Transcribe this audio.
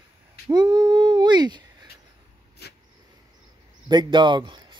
Woo-wee. Big dog.